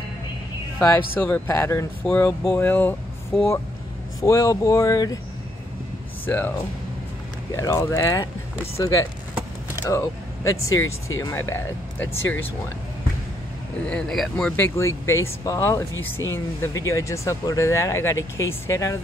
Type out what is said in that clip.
5 silver pattern foil board. So, got all that. They still got, oh, that's series 2, my bad. That's series 1. And then I got more Big League Baseball. If you've seen the video I just uploaded that, I got a case hit out of